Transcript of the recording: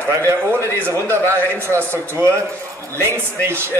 Weil wir ohne diese wunderbare Infrastruktur längst nicht.